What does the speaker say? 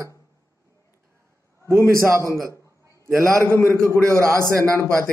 பூமி சாபங்கள். எல்லாருக்கும் இருக்கக்கூடிய ஒரு ஆசை என்னன்னு பார்த்தீங்கன்னா.